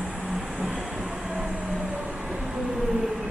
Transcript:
(no speech)